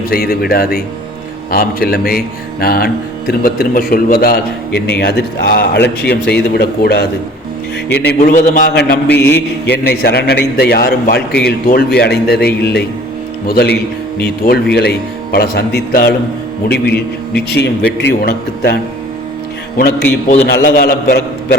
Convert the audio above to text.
செய்து விடாதே. ஆம் செல்லமே, நான் திரும்ப திரும்ப சொல்வதால் என்னை அலட்சியம் செய்துவிடக்கூடாது. என்னை முழுவதுமாக நம்பி என்னை சரணடைந்த யாரும் வாழ்க்கையில் தோல்வி அடைந்ததே இல்லை. முதலில் நீ தோல்விகளை பல சந்தித்தாலும் முடிவில் நிச்சயம் வெற்றி உனக்குத்தான். உனக்கு இப்போது நல்ல காலம்.